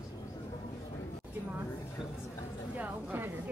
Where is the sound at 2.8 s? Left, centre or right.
Right.